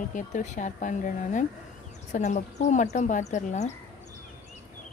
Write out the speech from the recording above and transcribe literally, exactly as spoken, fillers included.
உங்களுக்கு எடுத்து ஷேர் பண்ணுறேன் நான். ஸோ நம்ம பூ மட்டும் பார்த்துடலாம்.